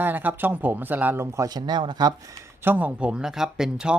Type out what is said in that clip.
ได้นะครับ ช่องผมสลานลมคอย Channel นะครับ ช่องของผมนะครับเป็นช่อง